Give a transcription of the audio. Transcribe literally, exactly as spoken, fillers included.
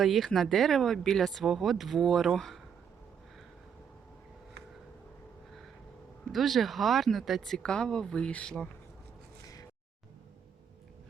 Їх на дерево біля свого двору. Дуже гарно та цікаво вийшло.